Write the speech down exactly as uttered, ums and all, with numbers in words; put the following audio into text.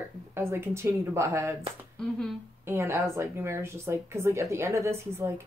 As they continue to butt heads. Mm-hmm. And I was like, Numair's just like, because like at the end of this, he's like,